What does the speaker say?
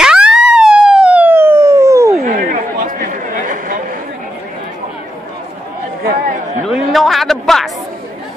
You don't even know how to bus.